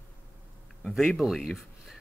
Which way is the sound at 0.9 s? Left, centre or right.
Centre.